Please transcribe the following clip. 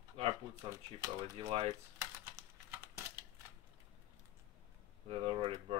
I put some cheap LED lights that already burn.